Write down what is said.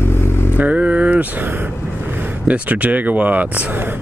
There's Mr. Jigowatts.